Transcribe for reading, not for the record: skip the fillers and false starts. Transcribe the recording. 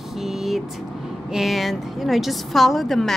heat, and you know, just follow the